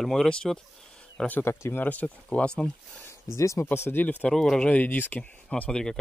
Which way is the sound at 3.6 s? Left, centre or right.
Left.